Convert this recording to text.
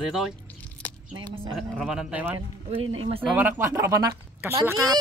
Dito. Naimas. Ramanan tayo man. Uy, naimas na. Ramanak man, ramanak. Kaslaka.